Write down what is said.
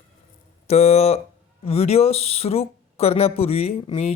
तर व्हिडिओ सुरू करण्यापूर्वी मी